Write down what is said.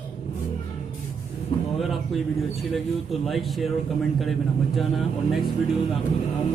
तो अगर आपको ये वीडियो अच्छी लगी हो तो लाइक, शेयर और कमेंट करे बिना मत जाना। और नेक्स्ट वीडियो में आपको दिखाऊंगा।